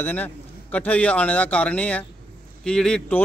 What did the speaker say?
दे न। कट्ठे होइयै आने दा कारण एह् ऐ कि जेह्ड़ी टोल